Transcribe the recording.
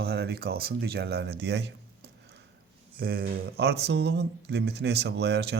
Hələlik qalsın, digərlərini deyək. Ardıcıllığın limitini hesablayarkən.